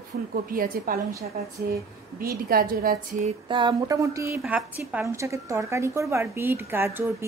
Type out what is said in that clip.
ফুলকপি আছে, পালং শাক আছে, বিট গাজর আছে। তা মোটামুটি ভাবছি পালং শাকের তরকারি করবো, আর বিট গাজর।